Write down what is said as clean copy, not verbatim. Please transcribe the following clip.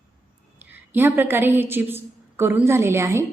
ह्या प्रकारे हे चिप्स करून झालेले आहे.